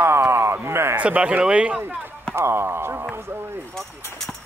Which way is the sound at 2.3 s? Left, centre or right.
Right.